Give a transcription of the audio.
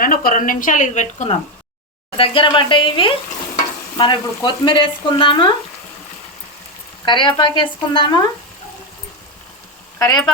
ఒక 2 నిమిషాలు ఇది పెట్టుకుందాం. దగ్గర పడ్డాయి ఇవి. మనం ఇప్పుడు కొత్తిమీర వేసుకుందాము, కరివేపాకు వేసుకుందాము. కరివేపాకు.